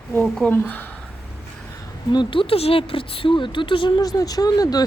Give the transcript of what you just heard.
Оком. Ну тут уже працює, тут уже можна чого не досі.